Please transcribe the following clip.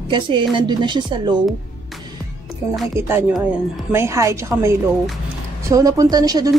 Kasi nandun na siya sa low. Kung nakikita nyo, ayan. May high tsaka may low. So, napunta na siya dun.